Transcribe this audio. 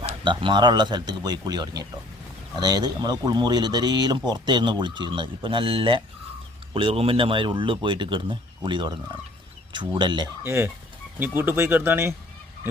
മറയുള്ള സ്ഥലത്തേക്ക് പോയി കുളി തുടങ്ങി കേട്ടോ. അതായത് നമ്മൾ കുളിമുറിയിൽ ഇതുവരെയും പുറത്തായിരുന്നു കുളിച്ചിരുന്നത്. ഇപ്പം നല്ല കുളി റൂമിന്റെ മാതിരി ഉള്ളിൽ പോയിട്ട് കിടന്ന് കുളി തുടങ്ങുകയാണ്. ചൂടല്ലേ. നീ കൂട്ടിൽ പോയി കിടന്നാണേ. നീ.